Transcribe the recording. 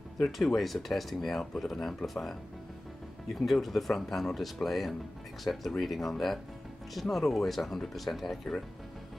There are two ways of testing the output of an amplifier. You can go to the front panel display and accept the reading on that, which is not always 100% accurate.